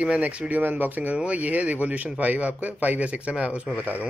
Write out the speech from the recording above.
मैं next video में unboxing करूँगा। ये है रिवोल्यूशन 5, आपको 5 या 6 है, मैं उसमें बता दूँगा।